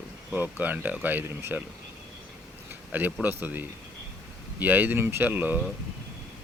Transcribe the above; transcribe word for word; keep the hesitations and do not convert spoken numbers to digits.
ఒక అంటే ఒక ఐదు నిమిషాలు. అది ఎప్పుడు వస్తుంది? ఈ ఐదు నిమిషాల్లో.